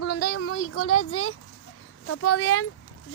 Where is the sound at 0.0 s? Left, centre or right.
Left.